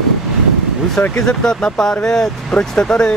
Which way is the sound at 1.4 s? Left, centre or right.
Centre.